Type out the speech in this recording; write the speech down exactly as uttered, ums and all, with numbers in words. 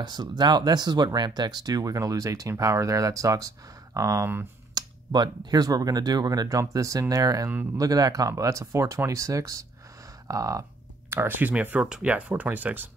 So now this is what ramp decks do. We're gonna lose eighteen power there. That sucks. Um, but here's what we're gonna do. We're gonna jump this in there, and look at that combo. That's a four twenty-six. Uh, or excuse me, a four, yeah, four twenty-six.